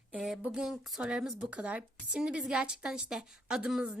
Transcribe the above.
Bugün sorularımız bu kadar. Şimdi biz gerçekten işte adımız